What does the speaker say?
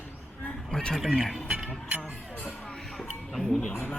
รสชาติเป็นไง หนังหมูเหนียวไม่มาก